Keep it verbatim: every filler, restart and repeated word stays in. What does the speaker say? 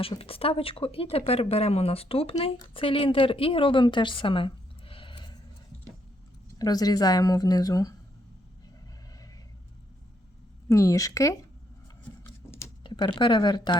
Нашу підставочку, і тепер беремо наступний циліндр і робимо те ж саме. Розрізаємо внизу ніжки. Тепер перевертаємо.